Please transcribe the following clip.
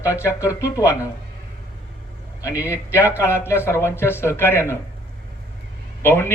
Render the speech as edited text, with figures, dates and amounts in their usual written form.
स्वतःच्या कर्तृत्वानं आणि त्या काळातल्या सर्वांच्या सहकार्यानं भाऊंनी.